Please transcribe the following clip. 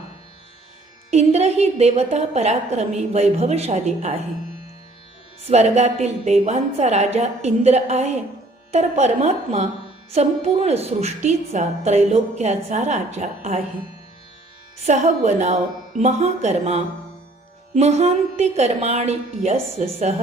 इंद्र ही देवता पराक्रमी वैभवशाली आहे. स्वर्गातील देवांचा राजा इंद्र आहे, तर परमात्मा संपूर्ण सृष्टीचा, त्रैलोक्याचा राजा आहे. सहावं नाव महाकर्मा. महांती कर्माणि यस सह.